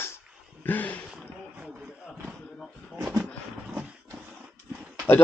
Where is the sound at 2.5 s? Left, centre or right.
Centre.